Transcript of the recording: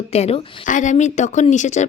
13। আর আমি তখন নিশাচর।